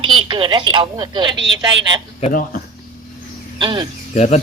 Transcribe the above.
ที่เกิดแล้วสิเอามื้อเกิด ดีใจนะ ก็เนาะ เกิดวัน